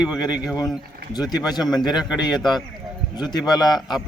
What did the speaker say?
वगैरे घेऊन ज्योतिबाच्या मंदिराकडे येतात. ज्योतिबाला.